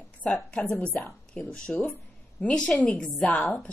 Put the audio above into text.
כאן זה מוזר, כאילו שוב, מי שנגזל.